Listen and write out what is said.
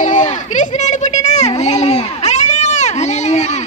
క్రీస్తు నేడు పుట్టిన. హల్లెలూయా. హల్లెలూయా.